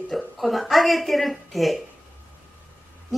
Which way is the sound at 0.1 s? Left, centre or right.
Centre.